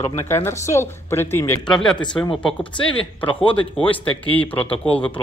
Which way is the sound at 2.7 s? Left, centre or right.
Centre.